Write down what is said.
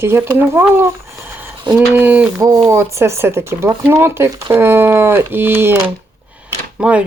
Я тонувала, бо це все-таки блокнотик, і мають.